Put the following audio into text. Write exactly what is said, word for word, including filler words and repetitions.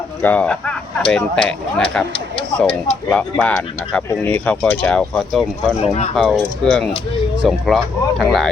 ก็เป็นแตะนะครับส่งเคราะห์บ้านนะครับพรุ่งนี้เขาก็จะเอาข้าวต้มข้าวหนมข้าวเครื่องส่งเคราะห์ทั้งหลาย